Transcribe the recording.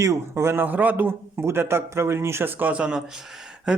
Винограду, буде так правильніше сказано.